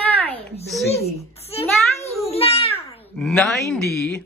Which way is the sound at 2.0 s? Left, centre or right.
Centre.